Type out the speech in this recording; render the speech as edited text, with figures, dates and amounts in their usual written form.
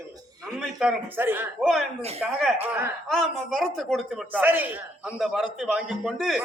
நன்மை தரும். சரி. ஓ என்பதற்காக ஆமா வரத்தை கொடுத்து விட்டார். சரி. அந்த வரத்தை வாங்கி கொண்டு.